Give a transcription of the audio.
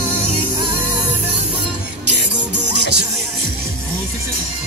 섹시하다.